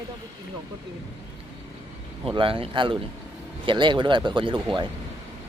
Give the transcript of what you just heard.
ต้องไปกินของคนอื่น โหดร้ายทารุณเขียนเลขไว้ด้วยเผื่อคนจะถูกหวย